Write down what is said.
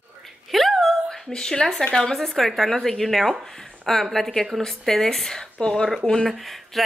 Hello, mis chulas, acabamos de desconectarnos de YouNow. Platiqué con ustedes por un